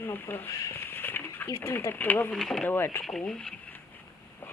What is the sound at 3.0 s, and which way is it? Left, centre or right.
Speech, centre.